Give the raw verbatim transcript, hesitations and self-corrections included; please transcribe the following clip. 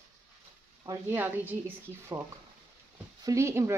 और ये आ गई जी इसकी frock, fully.